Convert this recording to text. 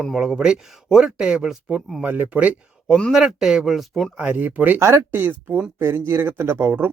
മുളക് പൊടി, 1 table spoon മല്ലിപ്പൊടി, 1.5 ടേബിൾ സ്പൂൺ അരിപ്പൊടി, 1/2 ടീസ്പൂൺ പെരിഞ്ജീരകത്തിന്റെ പൗഡറും.